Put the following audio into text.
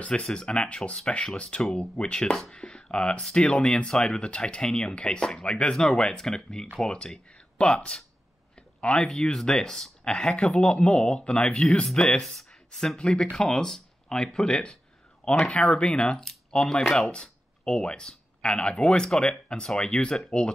This is an actual specialist tool, which is steel on the inside with a titanium casing. Like, there's no way it's going to compete in quality. But I've used this a heck of a lot more than I've used this, simply because I put it on a carabiner on my belt always. And I've always got it, and so I use it all the